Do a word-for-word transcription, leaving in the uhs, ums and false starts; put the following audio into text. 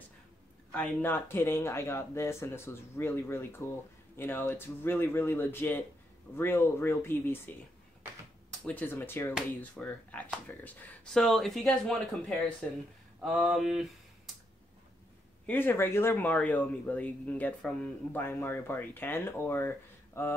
I'm not kidding, I got this, and this was really, really cool. You know, it's really, really legit, real, real P V C, which is a material they use for action figures. So, if you guys want a comparison, um, here's a regular Mario amiibo that you can get from buying Mario Party ten, or, uh,